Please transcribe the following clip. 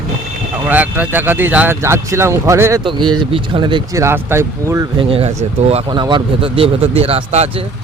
আমরা একটা জায়গা দিয়ে যাচ্ছিলাম ঘরে, তো গিয়ে বীজখানে দেখছি রাস্তায় পুল ভেঙে গেছে। তো এখন আবার ভেতর দিয়ে রাস্তা আছে।